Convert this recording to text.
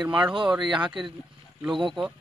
निर्माण हो और यहाँ के लोगों को।